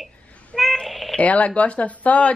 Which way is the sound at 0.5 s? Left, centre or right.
Centre.